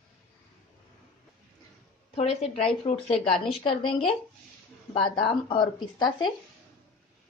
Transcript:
थोड़े से dry fruit से गार्निश कर देंगे, बादाम और पिस्ता से।